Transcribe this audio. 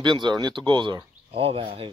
Been there, need to go there. Oh,